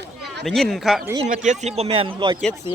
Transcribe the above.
ได้ยินครับได้ยินว่า70บ่แม่น170